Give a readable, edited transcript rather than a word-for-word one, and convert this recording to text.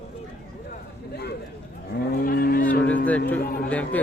শরীরটা একটু লেম্পি।